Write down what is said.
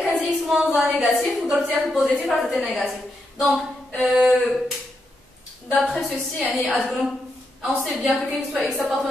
كانت x moins 1 négatif وضربتيها في ال positif راه تعطي négatif. Donc d'après ceci, يعني on sait bien que quel que soit x appartenant.